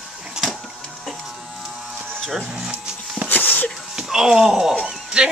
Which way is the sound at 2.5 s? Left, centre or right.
Centre.